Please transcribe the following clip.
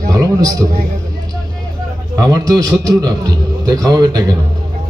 ভালো মানুষ তো ভাই, আমার তো শত্রু না আপনি, তাই খাওয়াবেন না কেন?